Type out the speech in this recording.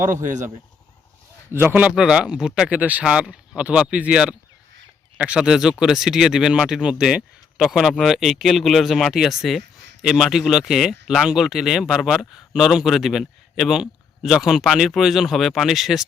বড় হয়ে যাবে। যখন আপনারা ভুট্টা খেতে সার অথবা পিজিআর একসাথে যোগ করে ছিটিয়ে দিবেন মাটির মধ্যে, তখন আপনারা এই কেলগুলোর যে মাটি আছে এই মাটিগুলোকে লাঙ্গল টেনে বারবার নরম করে দিবেন এবং যখন পানির প্রয়োজন হবে পানির সেচ।